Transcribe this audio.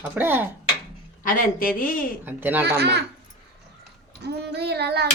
అప్పుడే. అది అంతేది. అంతేనంటమ్మా. ముందు ఇలా.